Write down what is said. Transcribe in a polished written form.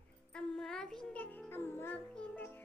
I'm moving. I'm moving.